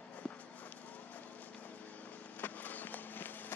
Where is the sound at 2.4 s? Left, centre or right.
Left.